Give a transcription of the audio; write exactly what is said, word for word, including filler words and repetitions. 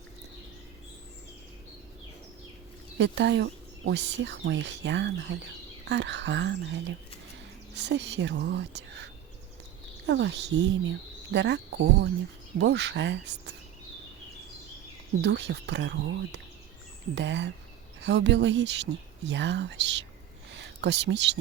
Вітаю усіх моїх янголів, архангелів, сефіротів, елохімів, драконів, божеств, духів природи, дев, геобіологічні явища, космічні.